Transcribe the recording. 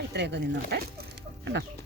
ഇത്രയൊക്കെ നിന്നോട്ടെ കേട്ടോ.